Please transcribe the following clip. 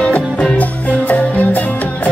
(no speech)